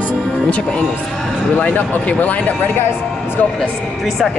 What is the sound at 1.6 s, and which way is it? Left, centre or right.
Speech, left.